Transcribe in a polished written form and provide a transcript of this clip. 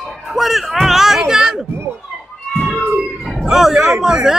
What did? Oh, he got him. Oh, you almost had.